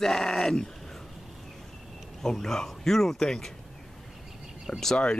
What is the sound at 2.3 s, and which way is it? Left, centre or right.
Speech, centre.